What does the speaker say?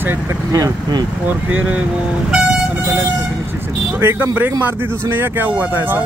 Side cut लिया और फिर वो अनबैलेंस होकर नीचे से। तो एकदम ब्रेक मार दी थी उसने या क्या हुआ था ऐसा? हाँ,